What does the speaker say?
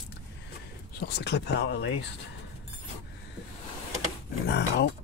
So that's the clip out at least. Now